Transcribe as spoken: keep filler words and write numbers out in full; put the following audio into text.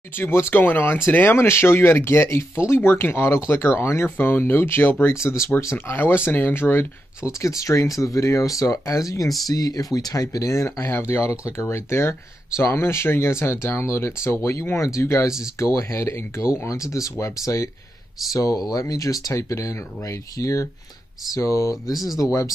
YouTube, what's going on? Today I'm going to show you how to get a fully working auto clicker on your phone, no jailbreak. So this works on iOS and Android. So let's get straight into the video. So as you can see, if we type it in, I have the auto clicker right there. So I'm going to show you guys how to download it. So what you want to do, guys, is go ahead and go onto this website. So let me just type it in right here. So this is the website.